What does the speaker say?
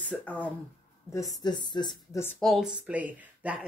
This false play that.